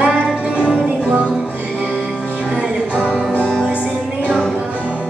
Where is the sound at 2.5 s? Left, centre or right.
Right.